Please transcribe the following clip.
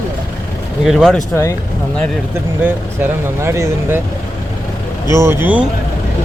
എനിക്ക് ഒരുപാട് ഇഷ്ടമായി, നന്നായിട്ട് എടുത്തിട്ടുണ്ട്. ശരൺ നന്നായിട്ട് ചെയ്തിട്ടുണ്ട്. ജോജു.